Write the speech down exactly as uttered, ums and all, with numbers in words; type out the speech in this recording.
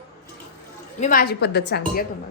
मी माझी पद्धत सांगते हा तुम्हाला.